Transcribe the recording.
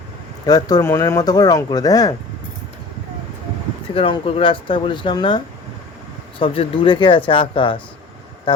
এবার তোর মনের মতো করে রং করে দে। হ্যাঁ, থেকে রং করে করে আসতে হয় বলেছিলাম না? সবচেয়ে দূরে কে আছে? আকাশ।